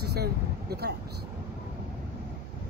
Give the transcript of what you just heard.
She said the cops.